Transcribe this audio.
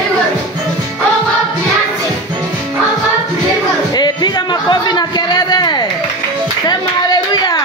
Piga makofi na kelele. Sema haleluya.